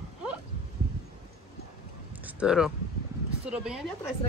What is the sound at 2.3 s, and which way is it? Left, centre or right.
Speech, centre.